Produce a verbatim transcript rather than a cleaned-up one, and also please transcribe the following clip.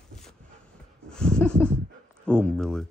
Oh, Millie.